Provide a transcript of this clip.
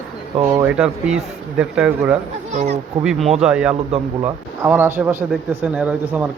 তো এটার পিস 1.5 টাকা করে। তো খুবই মজা এই আলুর দমগুলা। আমার আশেপাশে দেখতেছেন এরা হইতেছে আমার।